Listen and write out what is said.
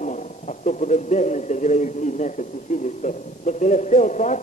Αυτό που δεν παίρνεται δηλαδή εκεί μέσα της ύλης, το τελευταίο το.